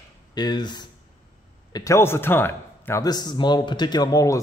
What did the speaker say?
is it tells the time. Now this particular model is